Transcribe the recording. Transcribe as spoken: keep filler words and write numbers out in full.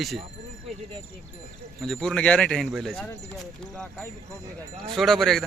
वापरून पैसे द्यायचे एक दिवस. म्हणजे पूर्ण गॅरंटी आहे ना बैलाची? गॅरंटी गॅरंटी, काही बी खोड नाही. सोडा बरं एकदा.